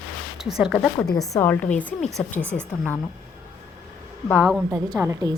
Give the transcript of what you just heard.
చూసారు కదా, కొద్దిగా సాల్ట్ వేసి మిక్సప్ చేసేస్తున్నాను. బాగుంటుంది, చాలా టేస్ట్.